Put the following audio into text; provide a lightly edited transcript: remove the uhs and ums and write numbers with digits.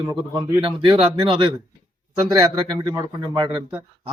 ಮಾಡ್ಕೊತ ಬಂದ್ವಿ. ನಮ್ಮ ದೇವ್ರ ಆಜ್ಞೆನೂ ಅದೇ ಇದೆ, ಸ್ವತಂತ್ರ ಯಾತ್ರಾ ಕಮಿಟಿ ಮಾಡ್ಕೊಂಡು ನೀವು ಮಾಡ್ರಿ ಅಂತ.